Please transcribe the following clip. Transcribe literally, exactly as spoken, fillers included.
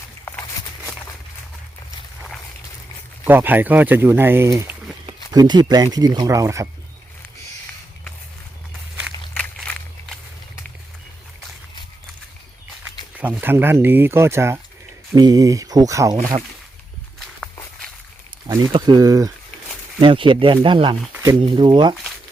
กอไผ่ก็จะอยู่ใน พื้นที่แปลงที่ดินของเรานะครับ ฝั่งทางด้านนี้ก็จะ มีภูเขานะครับ อันนี้ก็คือ แนวเขตแดนด้านหลังเป็นรั้ว